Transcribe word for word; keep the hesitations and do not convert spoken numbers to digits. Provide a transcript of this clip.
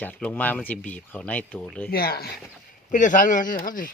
จัดลงมามันสิบีบเข้าในตัวเลย เนี่ยเป็นสารเขาสิเขาสิ